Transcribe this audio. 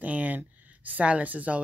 And silence is always.